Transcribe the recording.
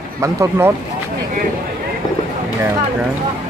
Bánh thốt nốt ngàn cái.